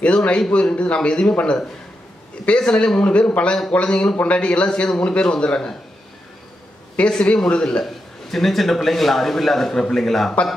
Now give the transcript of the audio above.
ஏதோ நை போயிருந்து நம்ம எதுவுமே பண்ணது பேசுனாலே 3 பேரும் பல குழந்தைங்களும் பொண்டாட்டி எல்லாம் சேர்ந்து 3 பேரும் வந்துடுறாங்க. பேசவே முடியதில்லை. சின்ன சின்ன பிள்ளைங்களா, அறிவில்லாத இருக்கிற பிள்ளைங்களா?